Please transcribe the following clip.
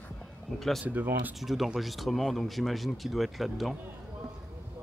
Donc là, c'est devant un studio d'enregistrement, donc j'imagine qu'il doit être là-dedans.